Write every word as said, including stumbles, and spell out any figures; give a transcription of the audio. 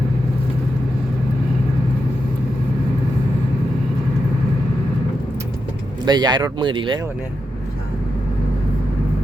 ได้ย้ายรถมืดอีกแล้ววันเนี้ย ใช่